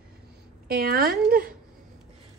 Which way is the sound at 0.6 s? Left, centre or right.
Right.